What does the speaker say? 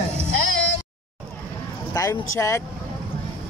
And Time check.